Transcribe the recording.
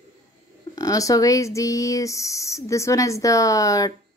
So guys, this one is the